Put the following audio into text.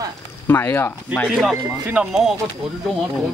Maiv os. Tib no Hmoob koj tuav zoo zoo.